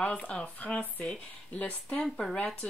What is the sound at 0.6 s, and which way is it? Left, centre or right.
Speech, left.